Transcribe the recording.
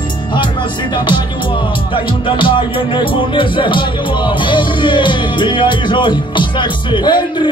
Harva sitä tajuaa. Tajunta laajenee, kunnes se hajoaa. Henri! Liian iso seksi. Henri!